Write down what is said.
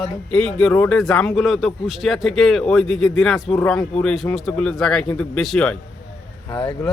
এই রোডের জামগুলো তো কুষ্টিয়া থেকে ওইদিকে দিনাজপুর, রংপুর এই সমস্তগুলো জায়গায় কিন্তু বেশি হয়। হ্যাঁ, এগুলো।